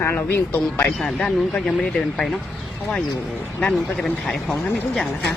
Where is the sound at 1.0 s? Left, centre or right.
Centre.